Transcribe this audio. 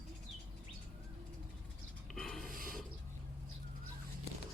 (no speech)